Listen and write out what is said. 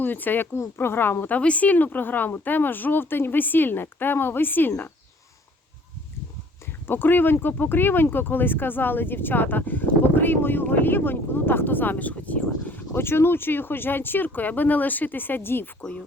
Яку програму? Та весільну програму, тема жовтень весільник, тема весільна. Покривонько, покривонько, колись казали дівчата, покрий мою голівоньку, ну та хто заміж хотіла, хоч онучею, хоч ганчіркою, аби не лишитися дівкою.